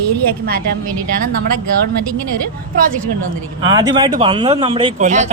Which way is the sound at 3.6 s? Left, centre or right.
Centre.